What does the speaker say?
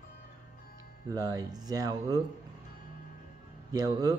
Lời giao ước. Giao ước.